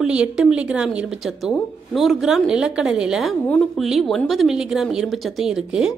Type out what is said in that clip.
8 milligram இரும்புச்சத்தும் 100 gram நிலக்கடலையில் 3.9 milligram இரும்புச்சத்தும் இருக்குது.